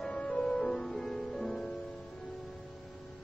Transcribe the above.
(no speech)